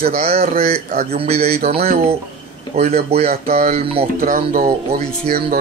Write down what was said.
ZR, aquí un videito nuevo. Hoy les voy a estar mostrando o diciendo.